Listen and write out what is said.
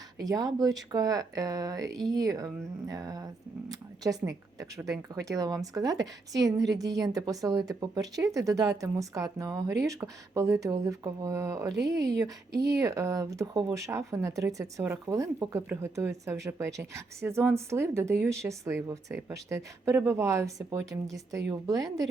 Яблучка і часник, так швиденько хотіла вам сказати. Всі інгредієнти посолити, поперчити, додати мускатного горішку, полити оливковою олією і в духову шафу на 30-40 хвилин, поки приготується вже печень. В сезон слив додаю ще сливу в цей паштет. Перебиваю все, потім дістаю в блендері.